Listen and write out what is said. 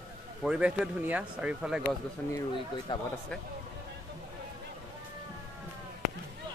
পৰিৱেশটোৱে ধুনীয়া, চাৰিওফালে গছ গছনি ৰুই কৰি টাবত আছে।